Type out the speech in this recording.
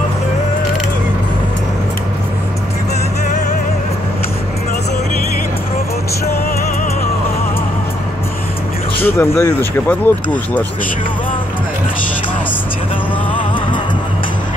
Что там, Давидушка, под лодку ушла, что ли? Щастя дала.